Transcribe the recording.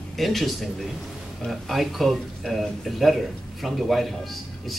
Interestingly, I called a letter from the White House. It